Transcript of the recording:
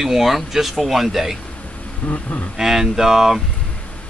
Warm just for one day. And.